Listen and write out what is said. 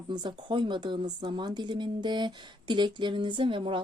Koymadığınız zaman diliminde dileklerinizin ve muratlarınızın